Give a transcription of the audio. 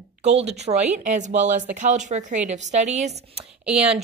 Gold Detroit, as well as the College for Creative Studies and